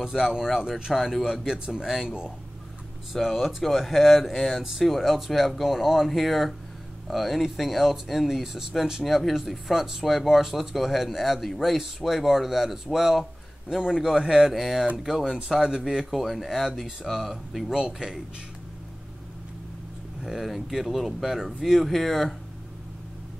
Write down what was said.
Us out when we're out there trying to get some angle. So let's go ahead and see what else we have going on here. Anything else in the suspension? Yep, here's the front sway bar. So let's go ahead and add the race sway bar to that as well. And then we're going to go ahead and go inside the vehicle and add the roll cage. Let's go ahead and get a little better view here.